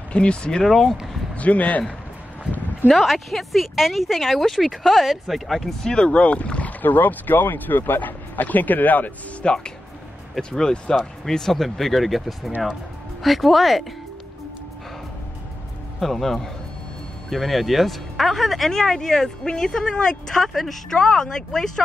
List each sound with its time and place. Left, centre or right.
0.1 s speech: left
0.7 s speech: centre
1.3 s speech: left
3.0 s speech: centre
5.6 s a woman's voice: centre
6.1 s speech: left
6.8 s speech: left
9.4 s a woman's voice: left; by 13.8 s centre
16.0 s a woman's voice: centre
21.0 s a woman's voice: centre